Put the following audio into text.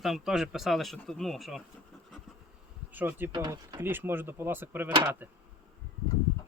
Там теж писали, що, ну, що типу, от, кліщ може до полосок привикати.